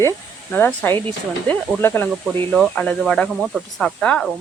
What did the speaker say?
நல்லா side dish வந்து உருளைக்கிழங்கு பொரியலோ அல்லது வடகமோ தொட்டு சாப்பிட்டா ரொம்ப.